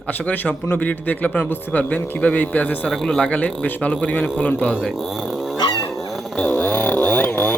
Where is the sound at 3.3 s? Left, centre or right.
Left.